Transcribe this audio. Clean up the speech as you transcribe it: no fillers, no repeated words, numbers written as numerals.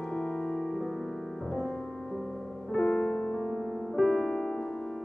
(no speech)